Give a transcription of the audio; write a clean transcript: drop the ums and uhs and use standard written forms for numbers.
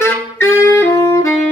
(no speech)